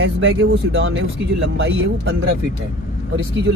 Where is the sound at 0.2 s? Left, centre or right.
Right.